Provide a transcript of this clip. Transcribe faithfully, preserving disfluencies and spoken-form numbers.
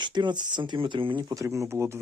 чотирнадцять сантиметрів, мені потрібно було.